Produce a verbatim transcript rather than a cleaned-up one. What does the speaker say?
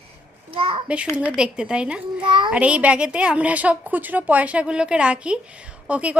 বেশ সুন্দর দেখতে, তাই না? আর এই ব্যাগেতে আমরা সব খুচরো পয়সাগুলোকে রাখি। ও কি।